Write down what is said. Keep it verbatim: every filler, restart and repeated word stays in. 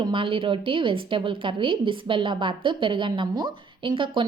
Rumali roti, vegetable curry, bisibele bath, పెరుగన్నము, ఇంకా కొన్ని.